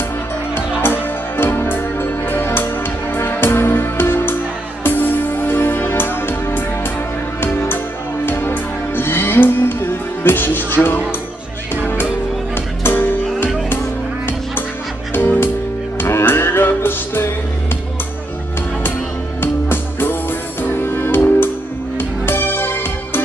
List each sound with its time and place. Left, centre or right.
0.6 s music: left
12.8 s music: left
15.1 s music: left
19.4 s music: left